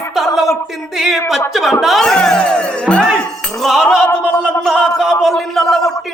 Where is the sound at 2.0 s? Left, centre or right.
Centre.